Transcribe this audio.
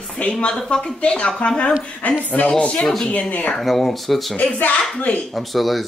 Same motherfucking thing. I'll come home and the same shit will be in there. And I won't switch them. Exactly. I'm so lazy.